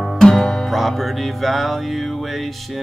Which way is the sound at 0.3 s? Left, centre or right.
Centre.